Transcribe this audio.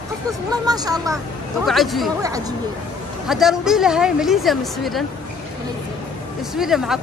Qofkaas wallahi, maasha Allah. Waa ku cajibiyey. Way cajibiyey. Haddaan u dhihi lahay Malaysia ama Sweden? Malaysia. Sweden maxaa?